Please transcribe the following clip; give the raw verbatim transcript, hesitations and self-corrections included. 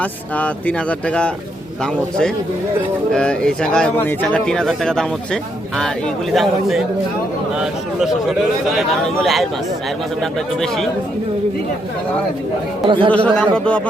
মাছ তিন হাজার টাকা দাম হচ্ছে আহ, এই চাঙ্গা এবং এই চাঙ্গা তিন হাজার টাকা দাম হচ্ছে। আর এইগুলি দাম হচ্ছে ষোলোশো সতেরোশো টাকা, কারণ এগুলি আয়ের মাছ, আয়ের মাছের দামটা একটু বেশি। প্রিয় দর্শক, আমরা তো।